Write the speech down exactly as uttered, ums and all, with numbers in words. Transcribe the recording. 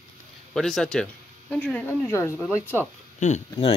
What does that do? Energizes, it lights up. Hmm, nice.